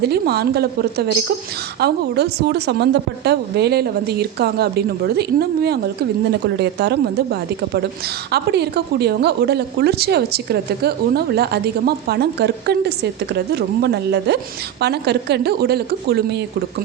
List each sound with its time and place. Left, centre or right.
0.0 s a woman's voice: right